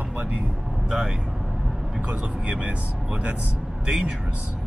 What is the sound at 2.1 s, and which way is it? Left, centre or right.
Speech, right.